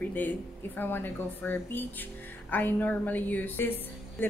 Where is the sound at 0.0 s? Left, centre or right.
Left.